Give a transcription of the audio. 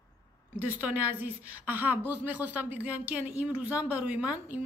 Дӯстони азиз, аҳа, боз мехостам бигӯям, ки яъне имрӯзам барои ман.